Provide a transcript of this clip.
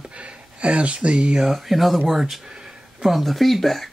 as the, in other words, from the feedback.